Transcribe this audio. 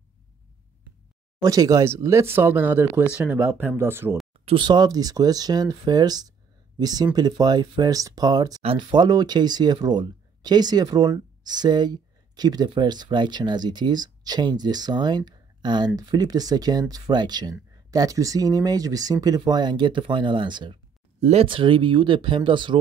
Okay guys, let's solve another question about PEMDAS rule. To solve this question, first we simplify first part and follow KCF rule. KCF rule say keep the first fraction as it is, change the sign and flip the second fraction. That you see in image, we simplify and get the final answer. Let's review the PEMDAS rule.